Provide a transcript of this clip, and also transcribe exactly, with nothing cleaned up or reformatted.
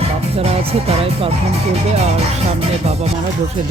বাচ্চারা আছে, তারাই পারফর্ম করবে, আর সামনে বাবা মারা বসে।